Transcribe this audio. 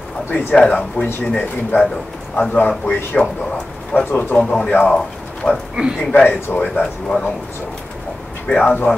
啊，对这个人本身呢，应该就按怎赔偿著啦。我做总统了后，我应该会做的代志，我拢有做。欲按怎？